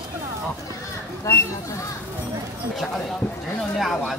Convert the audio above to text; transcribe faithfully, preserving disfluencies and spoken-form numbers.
啊，来来这。假的，真正的瓜。